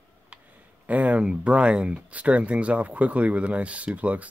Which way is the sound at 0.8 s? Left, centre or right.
Centre.